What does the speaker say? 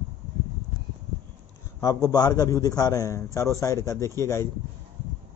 आपको बाहर का व्यू दिखा रहे हैं, चारों साइड का, देखिए गाइस।